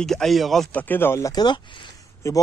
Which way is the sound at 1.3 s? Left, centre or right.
Left.